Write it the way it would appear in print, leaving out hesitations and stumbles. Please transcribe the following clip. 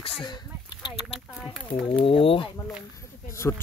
ไข่มันตาย โอ้โห ไข่มันลงก็จะเป็น สุด